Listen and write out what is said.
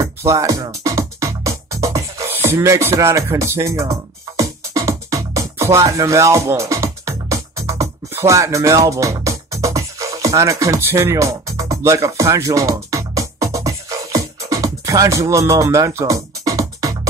Platinum. She makes it on a continuum. Platinum album. Platinum album. On a continuum, like a pendulum. Pendulum momentum.